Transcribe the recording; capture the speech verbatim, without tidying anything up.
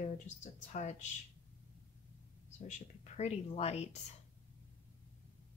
Just a touch. So it should be pretty light.